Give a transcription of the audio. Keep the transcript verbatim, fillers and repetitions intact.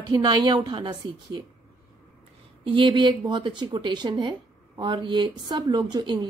कठिनाइयां उठाना सीखिए। ये भी एक बहुत अच्छी कोटेशन है और ये सब लोग जो इंग्लिश।